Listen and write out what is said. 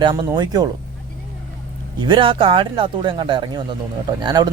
നോക്കിക്കോളൂ. ഇവരാ കാടിന്റെ അകത്തൂടെ എങ്ങാണ്ട് ഇറങ്ങി വന്നെന്ന് തോന്നുന്നു കേട്ടോ. ഞാൻ അവിടെ.